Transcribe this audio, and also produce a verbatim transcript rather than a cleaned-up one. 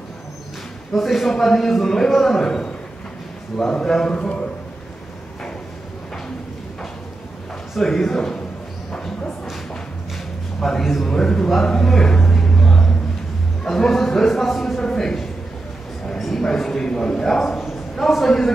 Vocês são padrinhos do noivo ou da noiva? Do lado dela, por favor. Sorriso. Padrinhos do noivo do lado do noivo. As moças, dois passinhos para frente. Aí, mais um do lado dela. Dá um sorriso.